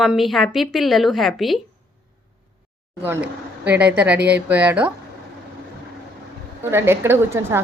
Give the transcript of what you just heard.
Mummy happy, పిల్లలు happy. ఇదిగోండి, వీడైతే రెడీ అయిపోయాడు. చూడండి ఎక్కడ కూర్చొని.